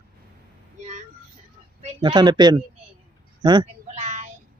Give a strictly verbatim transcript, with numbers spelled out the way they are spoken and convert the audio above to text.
ยัง ยังทันได้เป็น ฮะ เป็นบ่หลาย.